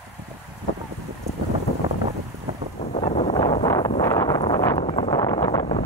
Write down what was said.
(no speech)